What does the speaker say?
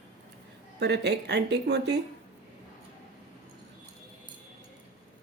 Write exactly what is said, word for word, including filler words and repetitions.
परत एक अँटिक मोती.